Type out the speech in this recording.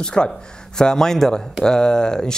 Subscribe، فما يندرى. إن.